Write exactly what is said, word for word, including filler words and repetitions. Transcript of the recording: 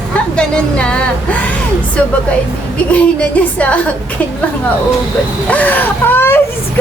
Ganun na. So baka ibibigay na niya sa akin, mga ugot. Ay, Diyos ko.